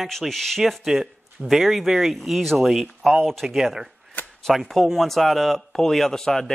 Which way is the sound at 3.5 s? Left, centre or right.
Centre.